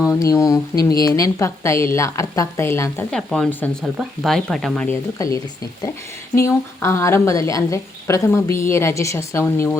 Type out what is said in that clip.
ನೀವು ನಿಮಗೆ ನೆನಪಾಗ್ತಾ ಇಲ್ಲ, ಅರ್ಥ ಆಗ್ತಾ ಇಲ್ಲ ಅಂತಂದರೆ ಆ ಪಾಯಿಂಟ್ಸನ್ನು ಸ್ವಲ್ಪ ಬಾಯ್ಪಾಠ ಮಾಡಿ ಆದರೂ ಕಲಿಯಿರಿ ಸ್ನೇಹಿತರೆ. ನೀವು ಆರಂಭದಲ್ಲಿ ಅಂದರೆ ಪ್ರಥಮ BA ರಾಜ್ಯಶಾಸ್ತ್ರವನ್ನು ನೀವು.